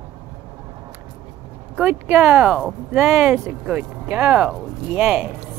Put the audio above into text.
Good girl. There's a good girl. Yes.